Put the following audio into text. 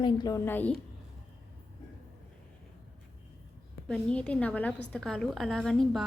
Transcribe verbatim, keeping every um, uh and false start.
ఇంట్లో ఉన్నాయి. ఇవన్నీ అయితే నవలా పుస్తకాలు. అలాగని.